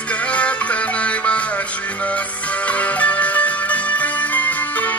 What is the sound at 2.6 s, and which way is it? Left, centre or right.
Music, centre.